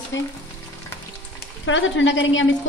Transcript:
थोड़ा सा ठंडा करेंगे हम इसको।